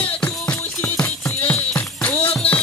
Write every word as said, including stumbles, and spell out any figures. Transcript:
Tuwushyigikire uwo.